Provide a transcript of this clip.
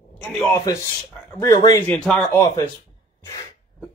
In the office, rearranged the entire office.